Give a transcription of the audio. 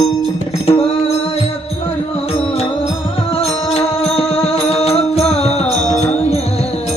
काय करू काय?